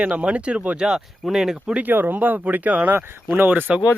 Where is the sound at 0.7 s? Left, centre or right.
Centre.